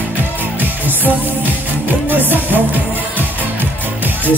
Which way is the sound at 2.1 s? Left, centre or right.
Right.